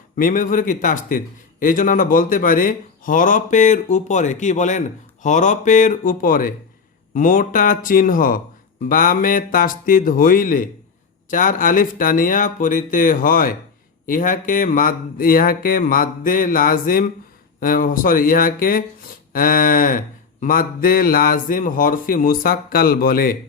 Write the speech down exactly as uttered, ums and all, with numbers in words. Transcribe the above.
মিমের উপরে কি তাসদিদ। এই জন্য আমরা বলতে পারি হরফের উপরে কি বলেন, হরফের উপরে মোটা চিহ্ন বামে তাসদিদ হইলে চার আলিফ টানিয়া পড়িতে হয়। ইহাকে মাদ ইহাকে মাদ্দে লাজিম, সরি, ইহাকে মাদ্দে লাজিম হরফি মুসাক্কাল বলে।